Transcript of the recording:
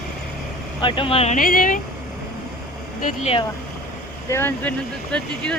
Auto મારવા નહીં જવી દૂધ લેવા. દેવાંશભાઈનું દૂધ પતી ગયું.